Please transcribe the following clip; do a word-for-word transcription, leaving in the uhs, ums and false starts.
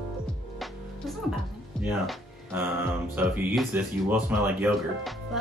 That's not a bad thing. Yeah. Um, so if you use this, you will smell like yogurt.